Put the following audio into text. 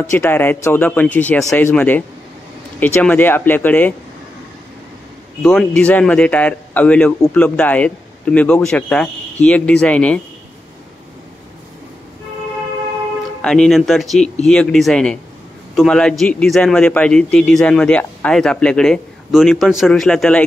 मागचे टायर आहेत 14-25 या साईजमध्ये. याच्यामध्ये आपल्याकडे दोन डिझाईनमध्ये टायर अवेलेबल उपलब्ध आहेत. तुम्ही बघू शकता, ही एक डिझाईन आहे आणि नंतरची ही एक डिझाईन आहे. तुम्हाला जी डिझाईनमध्ये पाहिजे ती डिझाईनमध्ये आहेत आपल्याकडे. दोन्ही पण सर्व्हिसला त्याला.